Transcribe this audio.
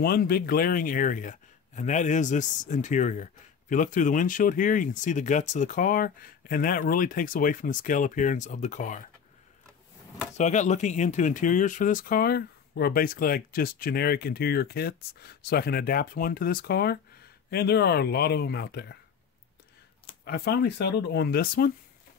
One big glaring area, and that is this interior. If you look through the windshield here, you can see the guts of the car, and that really takes away from the scale appearance of the car. So I got looking into interiors for this car, or basically like just generic interior kits, so I can adapt one to this car, and there are a lot of them out there. I finally settled on this one.